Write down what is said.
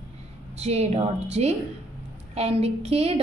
J dot J and K.